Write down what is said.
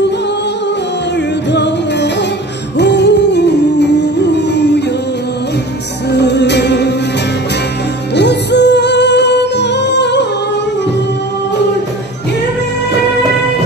Uyansın. Uzun olur.